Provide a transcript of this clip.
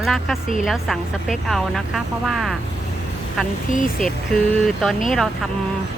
ลากคัสซีแล้วสั่งสเปคเอานะคะ เพราะว่า คันที่เสร็จคือตอนนี้เราทำ